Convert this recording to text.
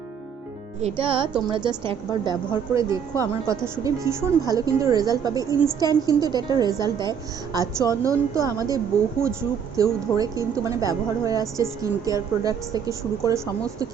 এটা তোমরা জাস্ট একবার ব্যবহার করে দেখো, আমার কথা শুনে ভীষণ ভালো কিন্তু রেজাল্ট পাবে, ইনস্ট্যান্ট কিন্তু এটা একটা রেজাল্ট দেয়। আর চন্দন তো আমাদের বহু যুগ ধরে কিন্তু মানে ব্যবহার হয়ে আসছে, skin care products থেকে শুরু করে সমস্ত।